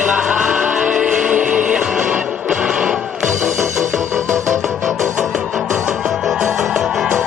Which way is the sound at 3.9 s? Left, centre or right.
Right.